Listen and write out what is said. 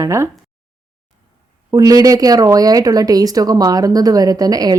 ഉള്ളിയുടെയൊക്കെ ആ റോയായിട്ടുള്ള ടേസ്റ്റൊക്കെ മാറുന്നത് വരെ തന്നെ.